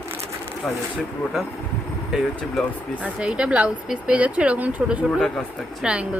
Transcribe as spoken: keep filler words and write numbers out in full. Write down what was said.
কাজ আছে পুরোটা। এই হচ্ছে ব্লাউজ পিস। আচ্ছা, এইটা ব্লাউজ পিস পেয়ে যাচ্ছে এরকম ছোট ছোট পুরোটা কাজ থাকছে। ট্রায়াঙ্গেল।